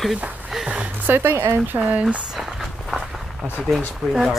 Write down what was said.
So, ito yung entrance. Ito yung Spring Garden.